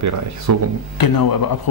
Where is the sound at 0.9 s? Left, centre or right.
Left.